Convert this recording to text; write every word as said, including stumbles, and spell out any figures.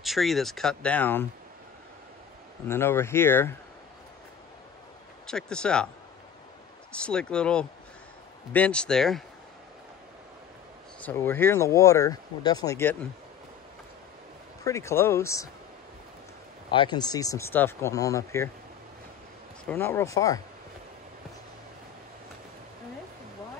Tree that's cut down. And then over here, check this out. Slick little bench there. So we're here in the water. We're definitely getting pretty close. I can see some stuff going on up here. So we're not real far.